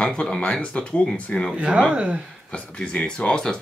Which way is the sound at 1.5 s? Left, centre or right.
Right.